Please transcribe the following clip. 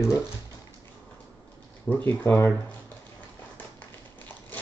Rookie card.